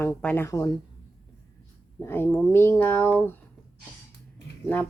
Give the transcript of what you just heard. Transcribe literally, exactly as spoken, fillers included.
Ang panahon na ay mumingaw na.